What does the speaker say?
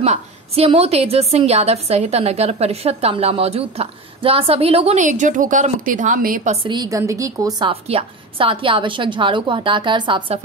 CMO तेज सिंह यादव सहित नगर परिषद का अमला मौजूद था, जहां सभी लोगों ने एकजुट होकर मुक्तिधाम में पसरी गंदगी को साफ किया। साथ ही आवश्यक झाड़ों को हटाकर साफ सफाई।